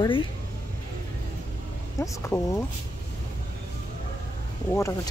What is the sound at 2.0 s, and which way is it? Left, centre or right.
Speech, centre.